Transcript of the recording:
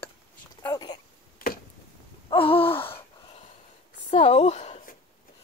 Okay. Oh, so.